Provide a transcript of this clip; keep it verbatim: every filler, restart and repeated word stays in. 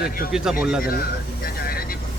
चुकीचा बोलला त्यांनी.